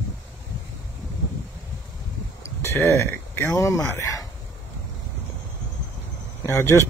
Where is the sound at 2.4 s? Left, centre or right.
Left.